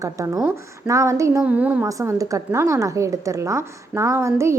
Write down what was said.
கட்டணும். நான் வந்து இன்னும் 3 மாதம் வந்து கட்டினா நான் நகை எடுத்துடலாம். நான் வந்து.